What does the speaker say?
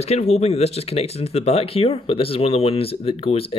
Was kind of hoping that this just connected into the back here, but this is one of the ones that goes